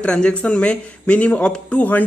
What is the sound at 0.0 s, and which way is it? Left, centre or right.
A man's voice, centre.